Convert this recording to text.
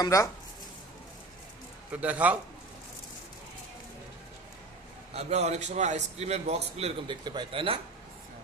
আমরা তো দেখাও, আমরা অনেক সময় আইসক্রিমের বক্সগুলো এরকম দেখতে পাই, তাই না?